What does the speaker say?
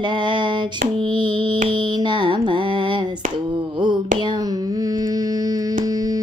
Lakshmi नमस्तुभ्यं।